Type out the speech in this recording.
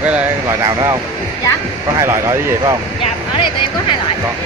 Cái loài nào nữa không? Dạ. Có hai loài đó cái gì phải không? Dạ, ở đây tụi em có hai loại.